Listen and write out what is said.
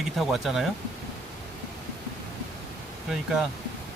타고 왔잖아요. 그러니까.